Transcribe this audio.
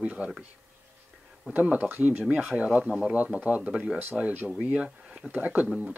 الغربي. وتم تقييم جميع خيارات ممرات مطار WSI الجوية للتأكد من.